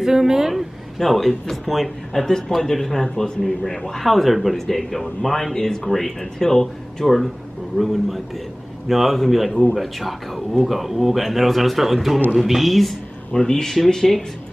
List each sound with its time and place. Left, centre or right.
0.0 s a woman's voice: centre
0.9 s a man's voice: centre
2.2 s speech: centre
4.1 s a man's voice: centre
4.6 s speech: centre
7.7 s a man's voice: centre
13.3 s speech: centre